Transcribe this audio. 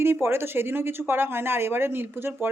পড়ে, তো সেদিনও কিছু করা হয় না। আর এবারে নীল পুজোর পরে।